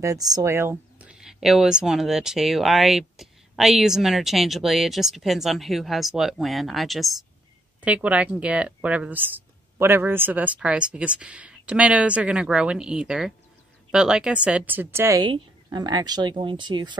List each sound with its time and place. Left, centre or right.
0.0 s a woman's voice: centre